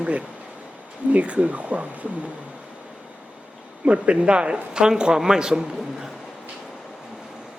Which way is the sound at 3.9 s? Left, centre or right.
Right.